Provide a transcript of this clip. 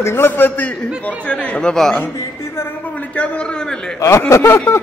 നിങ്ങളെപ്പോ എത്തി? എന്നാ വീട്ടിൽ നിന്ന് ഇറങ്ങുമ്പോ വിളിക്കാന്ന് പറഞ്ഞവനല്ലേ?